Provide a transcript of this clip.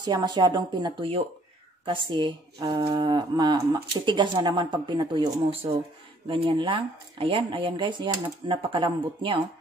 Siya masyadong pinatuyo kasi titigas na naman pag pinatuyo mo. So, ganyan lang. Ayan, ayan guys, ayan, napakalambot niya, oh.